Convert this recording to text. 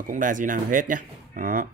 Cũng đa di năng hết nhá. Đó.